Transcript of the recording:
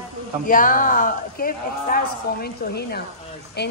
يا كيف احساسكم أنتم هنا؟